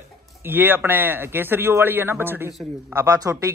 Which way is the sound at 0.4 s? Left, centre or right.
Right.